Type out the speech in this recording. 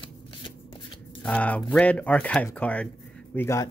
Red archive card. We got